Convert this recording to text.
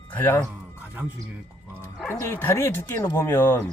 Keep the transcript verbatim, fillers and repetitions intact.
가장. 어, 가장 중요해, 코가. 근데 이 다리의 두께는 보면.